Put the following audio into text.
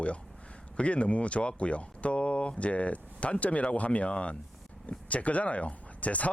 그게 너무 좋았고요. 또 이제 단점이라고 하면 제 거잖아요. 제